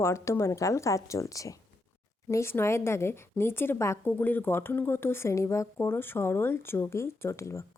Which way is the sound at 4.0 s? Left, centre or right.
Left.